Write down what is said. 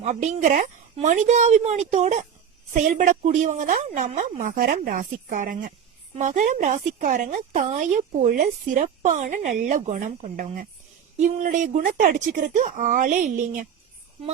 அப்படிங்கிற மனிதாபிமானத்தோட செயல்படக்கூடியவங்க தான் நம்ம மகரம் ராசிக்காரங்க. மகரம் ராசிக்காரங்க தாய போல சிறப்பான நல்ல குணம் கொண்டவங்க. இவங்களுடைய குணத்தை அடிச்சுக்கிறதுக்கு ஆளே இல்லைங்க.